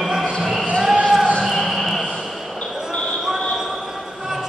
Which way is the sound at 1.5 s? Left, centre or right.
Centre.